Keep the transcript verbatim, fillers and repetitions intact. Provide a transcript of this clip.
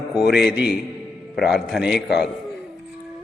కోరేది ప్రార్థనే కాదు.